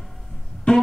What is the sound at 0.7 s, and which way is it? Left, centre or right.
Music, left.